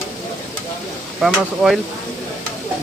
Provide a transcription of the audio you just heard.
Primus oil.